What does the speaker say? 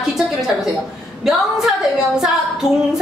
기찾기를 잘 보세요. 명사, 대명사, 동사.